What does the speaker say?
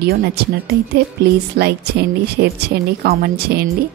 Video నచ్చినట్టయితే please like చేయండి, share చేయండి, కామెంట్ చేయండి.